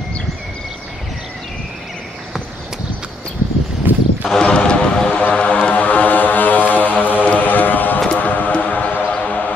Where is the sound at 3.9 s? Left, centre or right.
Right.